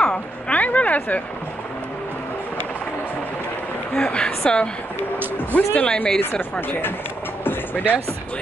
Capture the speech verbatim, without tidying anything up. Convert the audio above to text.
Oh, I ain't realize it. Yeah, so we still ain't made it to the front yet. But that's